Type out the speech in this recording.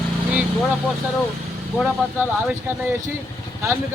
ఈ గోడ పోస్టరు, గోడ పత్రాలు ఆవిష్కరణ చేసి కార్మిక.